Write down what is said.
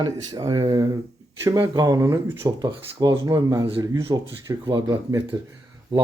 Yəni kimə qanuni 3 otaq skvaznoy mənzil 132 kvadrat metr.